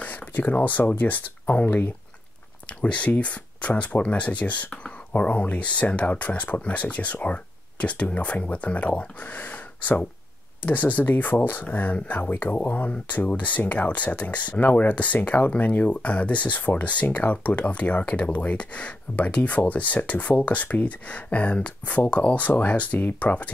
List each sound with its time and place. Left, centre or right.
0.0 s speech: left
2.8 s speech: left